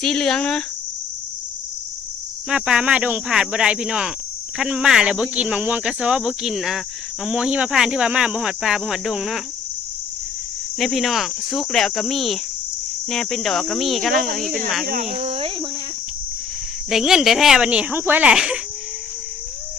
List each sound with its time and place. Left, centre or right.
0.0 s speech: centre
2.5 s speech: centre; by 5.8 s right
5.8 s speech: centre
6.4 s speech: centre
7.3 s speech: centre
10.8 s speech: centre
16.9 s speech: centre
17.6 s speech: right
17.9 s speech: right
18.3 s speech: centre